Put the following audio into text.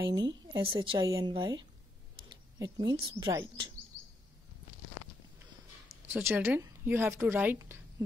Shiny, S-H-I-N-Y. It means bright. So children, you have to write